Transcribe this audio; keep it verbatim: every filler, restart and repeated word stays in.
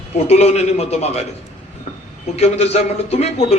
Photo लावून यांनी मतं मागायले. मुख्यमंत्री साहेब म्हटलं, तुम्ही फोटो.